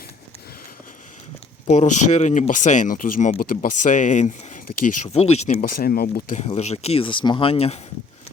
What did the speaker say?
По розширенню басейну. Тут ж мав бути басейн, такий, що вуличний басейн мав бути, лежаки, засмагання.